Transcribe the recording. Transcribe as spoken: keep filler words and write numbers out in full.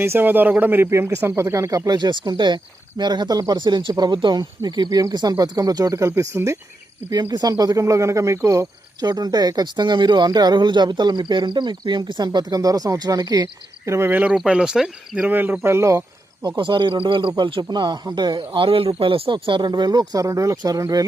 మీ సేవ ద్వారా కూడా మీరు ఈ పీఎం కిసాన్ పథకానికి అప్లై చేసుకుంటే మీ అర్హతలను పరిశీలించి ప్రభుత్వం మీకు ఈ పీఎం కిసాన్ పథకంలో చోటు కల్పిస్తుంది. ఈ పీఎం కిసాన్ పథకంలో కనుక మీకు చోటు ఉంటే ఖచ్చితంగా మీరు, అంటే అర్హుల జాబితాలో మీ పేరుంటే మీకు పీఎం కిసాన్ పథకం ద్వారా సంవత్సరానికి ఇరవై వేల రూపాయలు వస్తాయి. ఇరవై వేల రూపాయల్లో ఒక్కోసారి రెండు వేల రూపాయలు చొప్పున, అంటే ఆరు వేల రూపాయలు వస్తాయి. ఒకసారి రెండు వేలు, ఒకసారి రెండు వేలు, ఒకసారి రెండు వేలు.